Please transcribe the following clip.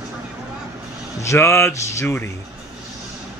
Judge Judy.